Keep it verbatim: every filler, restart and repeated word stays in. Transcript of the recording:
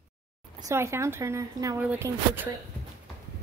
So I found Turner. Now we're looking for Trip.